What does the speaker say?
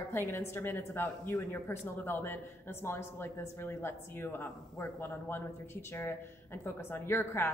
Playing an instrument, it's about you and your personal development, and a smaller school like this really lets you work one-on-one with your teacher and focus on your craft.